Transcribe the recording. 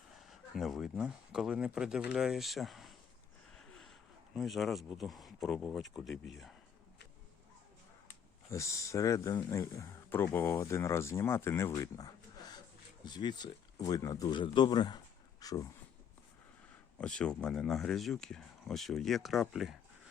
Не видно, коли не придивляєшся. Ну і зараз буду пробувати, куди б'є. Зсередини пробував один раз знімати, не видно. Звідси видно дуже добре, що ось в мене на грязюки, ось є краплі.